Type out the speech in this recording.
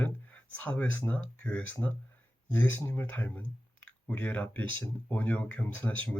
사회에서나 교회에서나 예수님을 닮은 우리의 랍비이신 온유하고 겸손하신.